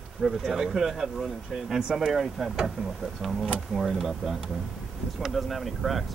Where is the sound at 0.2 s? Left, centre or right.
Centre.